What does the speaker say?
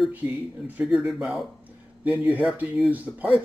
Key and figured them out, then you have to use the Python.